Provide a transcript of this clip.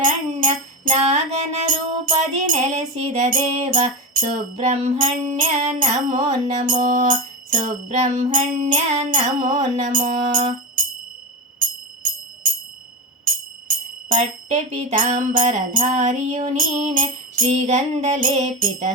ನಾಗನ ರೂಪದಿ ನೆಲೆಸಿದ ದೇವ ಸುಬ್ರಹ್ಮಣ್ಯ ನಮೋ ನಮೋ, ಸುಬ್ರಹ್ಮಣ್ಯ ನಮೋ ನಮೋ. ಪಟ್ಟೆ ಪೀತಾಂಬರಧಾರಿಯು ನೀನೆ, ಶ್ರೀಗಂಧಲೇಪಿತ.